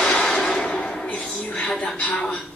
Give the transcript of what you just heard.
If you had that power.